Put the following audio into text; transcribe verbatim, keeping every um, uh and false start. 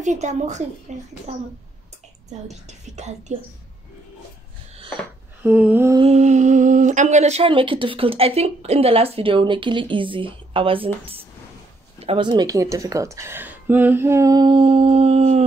Feta mo re tla mo etsa di difficult. Mm, I'm gonna try and make it difficult. I think in the last video, ne ke le easy. I wasn't I wasn't making it difficult. Mm-hmm.